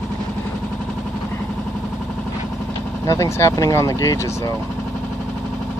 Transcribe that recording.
Nothing's happening on the gauges though.